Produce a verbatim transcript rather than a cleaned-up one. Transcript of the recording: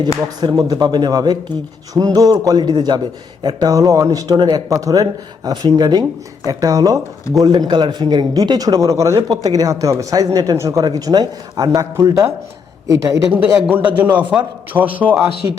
এই যে বক্সের মধ্যে পাবেন এভাবে, কি সুন্দর কোয়ালিটিতে যাবে। একটা হলো অন স্টোনের এক পাথরের ফিঙ্গারিং, একটা হলো golden colour fingering. দুইটাই ছোট বড় করা যায়, প্রত্যেকেরই হাতে হবে। সাইজ নিয়ে টেনশন করার কিছু নাই। আর নাকফুলটা এটা এটা কিন্তু এক ঘন্টার জন্য অফার, ছশো আশি।